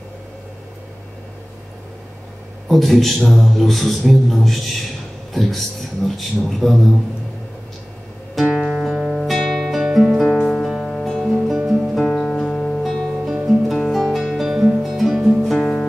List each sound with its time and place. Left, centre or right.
2.7 s a man's voice: centre
8.4 s music: centre
9.8 s music: centre
10.4 s music: centre
11.4 s music: centre
12.0 s music: centre
12.8 s music: centre
15.6 s music: centre